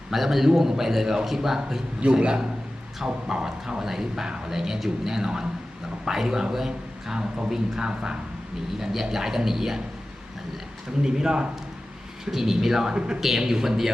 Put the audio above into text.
มาแล้วมันล่วงลงไปเลยเราคิดว่าเฮ้ย อยู่ละ เข้าปอดเข้าอะไรหรือเปล่าอะไรเงี้ยอยู่แน่นอนเราก็ไปดีกว่าเว้ยข้ามก็วิ่งข้ามฝั่งหนีกันแยกย้ายกันหนีอ่ะนั่นแหละ แต่มันหนีไม่รอด ที่หนีไม่รอดเกมอยู่คนเดียว